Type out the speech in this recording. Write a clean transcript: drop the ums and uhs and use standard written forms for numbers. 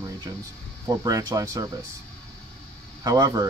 regions for branchline service. However,